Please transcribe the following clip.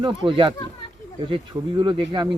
প্রজাতি। সেই ছবিগুলো দেখলে আমি।